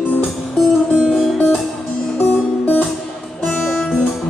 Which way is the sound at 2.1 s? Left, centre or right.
Left.